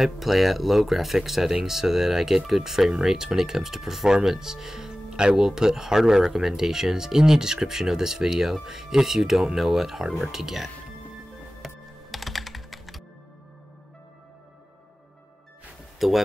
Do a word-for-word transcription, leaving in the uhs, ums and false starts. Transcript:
I play at low graphic settings so that I get good frame rates when it comes to performance. I will put hardware recommendations in the description of this video if you don't know what hardware to get. The